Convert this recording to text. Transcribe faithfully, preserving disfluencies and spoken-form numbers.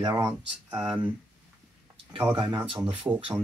There aren't um, cargo mounts on the forks on.